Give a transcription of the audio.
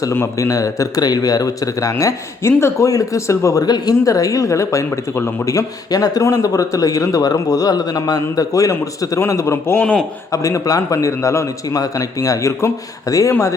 செல்லும் அப்படின்னு தெற்கு ரயில்வே அறிவிச்சிருக்கிறாங்க. இந்த கோயிலுக்கு செல்பவர்கள் இந்த ரயில்களை பயன்படுத்திக் கொள்ள முடியும். ஏன்னா திருவனந்தபுரத்தில் இருந்து வரும்போது அல்லது நம்ம அந்த கோயிலை முடிச்சுட்டு திருவனந்தபுரம் போகணும் அப்படின்னு பிளான் பண்ணியிருந்தாலும் நிச்சயமாக கனெக்டிங்காக இருக்கும். அதே மாதிரி.